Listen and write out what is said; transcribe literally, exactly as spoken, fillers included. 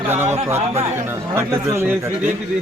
జనాభా ప్రాతిపదికన కంట్రిబ్యూషన్ కట్టి.